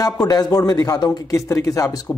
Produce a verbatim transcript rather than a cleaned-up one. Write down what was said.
आपको डैशबोर्ड में दिखाता हूं कि किस तरीके से आप इसको।